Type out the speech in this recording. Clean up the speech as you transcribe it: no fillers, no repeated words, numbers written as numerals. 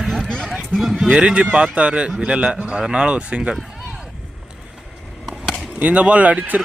எரிஞ்சு பார்த்தாரு, விழலை. அதனால் ஒரு சிங்கிள். இந்த பால்.